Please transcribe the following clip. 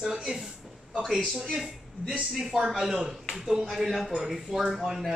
So if this reform alone, itong ano lang po, reform on